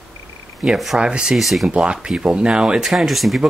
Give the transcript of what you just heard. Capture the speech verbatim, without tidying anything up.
You have privacy, so you can block people. Now, it's kind of interesting. People